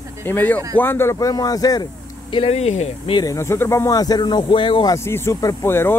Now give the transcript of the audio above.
Y me dijo, ¿cuándo lo podemos hacer? Y le dije, mire, nosotros vamos a hacer unos juegos así súper poderosos.